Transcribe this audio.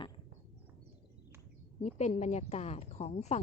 นี่เป็นบรรยากาศของฝั่ง